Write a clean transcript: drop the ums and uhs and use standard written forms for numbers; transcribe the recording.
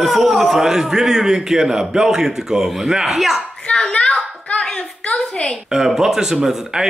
De volgende vraag is, willen jullie een keer naar België te komen? Nou. Ja. Gaan we nou in de vakantie heen. Wat is er met het ei?